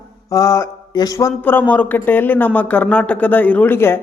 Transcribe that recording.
ಯಶವಂತಪುರ ಮಾರುಕಟ್ಟೆಯಲ್ಲಿ ನಮ್ಮ ಕರ್ನಾಟಕದ ಈರುಳ್ಳಿಗೆ.